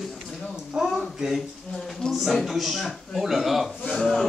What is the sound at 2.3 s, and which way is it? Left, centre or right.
A man's voice, centre.